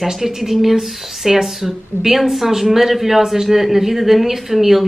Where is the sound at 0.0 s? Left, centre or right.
Centre.